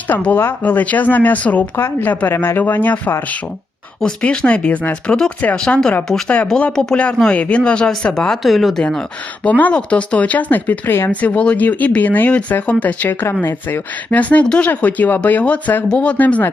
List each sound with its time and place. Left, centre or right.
0.3 s speech: left
1.7 s speech: left
4.0 s speech: centre
5.5 s speech: centre
6.7 s speech: centre
7.2 s speech: centre
8.4 s speech: centre
9.4 s speech: left
11.1 s speech: left
13.1 s speech: left
14.1 s speech: left